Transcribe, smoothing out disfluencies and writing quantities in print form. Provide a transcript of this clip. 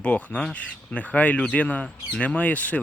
Бог наш, нехай людина не має сили.